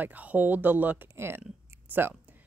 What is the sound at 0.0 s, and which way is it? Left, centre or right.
Speech, right.